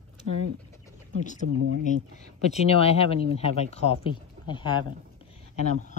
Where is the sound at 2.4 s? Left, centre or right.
Left.